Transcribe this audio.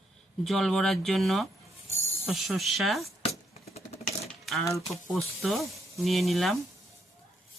জল ভরার জন্য সর্ষা আর অল্প পোস্ত নিয়ে নিলাম।